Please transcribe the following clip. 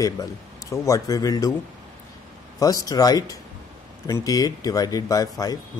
Table. So what we will do, first write 28 divided by 5.